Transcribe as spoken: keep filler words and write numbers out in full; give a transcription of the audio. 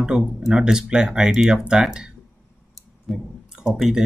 To you know display I D of that. Copy this.